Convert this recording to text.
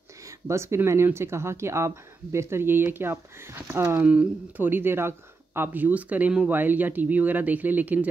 बस फिर मैंने उनसे कहा कि आप बेहतर यही है कि आप थोड़ी देर आप यूज़ करें मोबाइल या टीवी वगैरह देख लें, लेकिन।